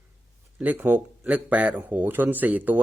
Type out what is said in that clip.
เลข6เลข8โอ้โหชน4ตัว